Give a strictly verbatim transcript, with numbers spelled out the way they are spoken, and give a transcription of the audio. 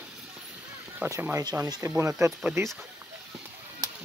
Facem aici niște bunătăți pe disc.